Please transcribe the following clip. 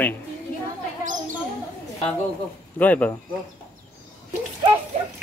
Ah, go, go. Go ahead, bro. Go.